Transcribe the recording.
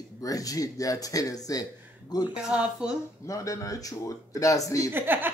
Bridget, they tell you, say, good. You're awful. No, they're not the truth. That's sleep.